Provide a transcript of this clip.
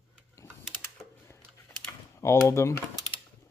All of them.